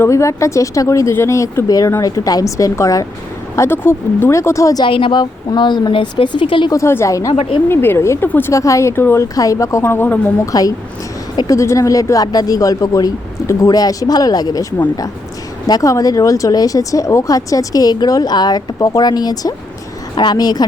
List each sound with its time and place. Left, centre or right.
0.0 s speech: left
1.6 s speech: left
4.8 s speech: left
6.7 s speech: left
7.7 s speech: left
8.5 s speech: left
9.3 s speech: left
9.8 s speech: left
10.4 s speech: left
20.1 s speech: left